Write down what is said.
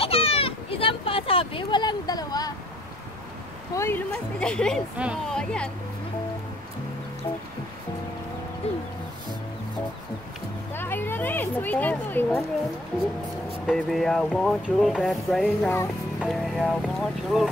Isang pa sabi, walang dalawa. Hoy, lumas ka dyan, Renz. Oh, ayan. Tara kayo na, Renz. Wait lang to. Baby, I want you back right now. Baby, I want you.